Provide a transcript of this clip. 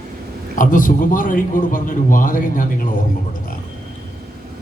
അന്ന് സുകുമാർ അഴീക്കോട് പറഞ്ഞൊരു വാചകം ഞാൻ നിങ്ങളെ ഓർമ്മപ്പെടുത്താം.